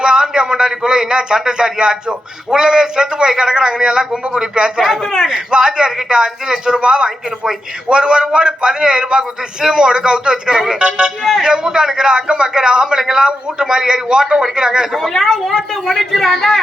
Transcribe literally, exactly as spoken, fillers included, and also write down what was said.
ஆண்டியா முண்டாடிக்குள்ள என்ன சண்டை சாடி ஆச்சோ, உள்ளவே செத்து போய் கிடக்குறாங்கன்னு எல்லாம் கும்பு கூடி பேசுறாங்க. வாத்தியார்கிட்ட அஞ்சு லட்சம் ரூபாய் வாங்கிட்டு போய் ஒரு ஒரு ஓடு பதினேழு ரூபாய் கொடுத்து சீமோடு கவுத்து வச்சுக்கிறாங்க. என் கூட்டானுக்கிற அக்கம் பக்கிற ஆம்பளைங்க எல்லாம் வீட்டு மாதிரி ஏறி ஓட்டம் ஓடிக்கிறாங்க. ஏன் ஓட்டு உடைக்கிறாங்க?